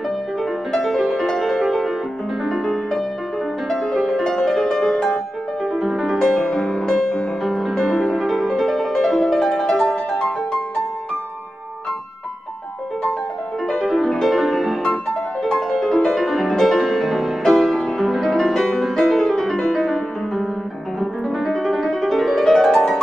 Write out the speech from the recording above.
(no speech)